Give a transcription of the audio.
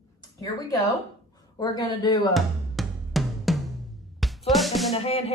Here we go. We're gonna do a foot and then a hand.